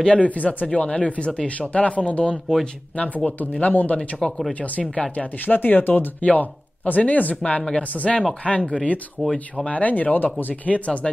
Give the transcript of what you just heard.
Hogy előfizetsz egy olyan előfizetésre a telefonodon, hogy nem fogod tudni lemondani, csak akkor, hogyha a SIM-kártyát is letiltod. Ja, azért nézzük már meg ezt az eMAG Hungary-t, hogy ha már ennyire adakozik 740